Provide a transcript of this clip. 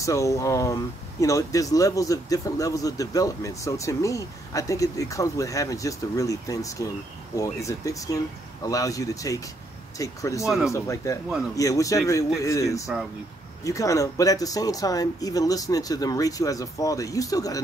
So, you know, there's different levels of development. So to me, I think it comes with having just a really thin skin, or is it thick skin, allows you to take criticism and stuff like that. One of them. Yeah, whichever it is. Probably. You kind of, but at the same time, even listening to them rate you as a father, you still got to